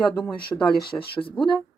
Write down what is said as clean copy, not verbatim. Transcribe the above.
Я думаю, що далі ще щось буде.